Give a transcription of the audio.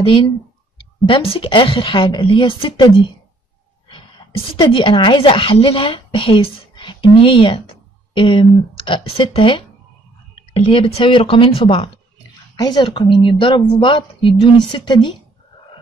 بعدين بمسك آخر حاجة اللي هي الستة دي. الستة دي أنا عايزة احللها بحيث ان هي ستة اهي اللي هي بتساوي رقمين في بعض، عايزة رقمين يتضربوا في بعض يدوني الستة دي.